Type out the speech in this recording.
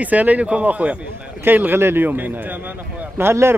يسهل لكم أخويا. كاين الغلا اليوم هنايا نهار.